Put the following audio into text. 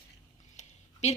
Bir